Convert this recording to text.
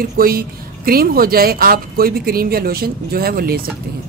कोई क्रीम हो जाए, आप कोई भी क्रीम या लोशन जो है वो ले सकते हैं।